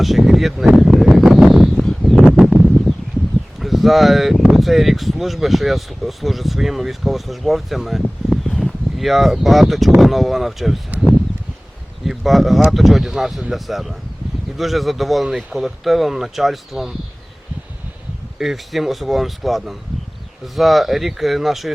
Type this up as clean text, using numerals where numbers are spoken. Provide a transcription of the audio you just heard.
Наших рідних. За цей рік служби, що я служу своїми військовослужбовцями, я багато чого нового навчився і багато чого дізнався для себе. І дуже задоволений колективом, начальством і всім особовим складом. За рік нашої